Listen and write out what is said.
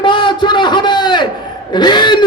নির্বাচন হবে। ঋণ।